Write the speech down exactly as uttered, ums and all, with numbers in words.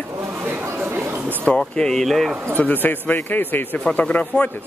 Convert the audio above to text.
Stok į eilę ir su visais vaikais eisi fotografuotis.